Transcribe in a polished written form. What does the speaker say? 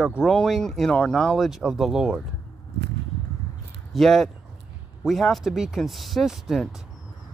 Are growing in our knowledge of the Lord. Yet, we have to be consistent.